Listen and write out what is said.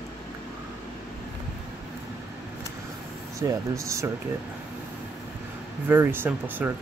So yeah, there's the circuit. Very simple circuit.